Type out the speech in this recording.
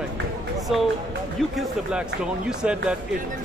So you kissed the Black Stone. You said that it